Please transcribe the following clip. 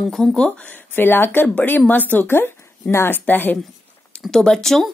पंखों को फैलाकर बड़े मस्त होकर नाचता है। तो बच्चों।